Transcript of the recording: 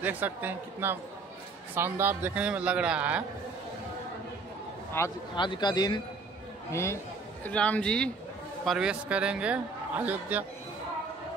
देख सकते हैं कितना शानदार देखने में लग रहा है। आज का दिन ही राम जी प्रवेश करेंगे अयोध्या।